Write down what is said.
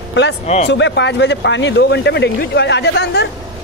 Plus सुबह 5 बजे पानी 2 घंटे में डेंगू आ जाता अंदर।